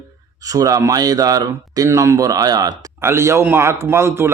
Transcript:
সূরা মায়েদার 3 নম্বর আয়াত। আল ইয়াউমা আকমালতু।